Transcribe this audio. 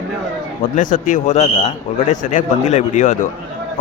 ಮೊದಲನೇ ಸತಿ ಹೋದಾಗ ಒಳಗಡೆ ಸರಿಯಾಗಿ ಬಂದಿಲ್ಲ ವಿಡಿಯೋ ಅದು.